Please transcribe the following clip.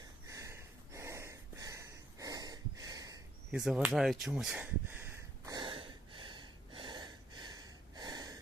І заважають чомусь.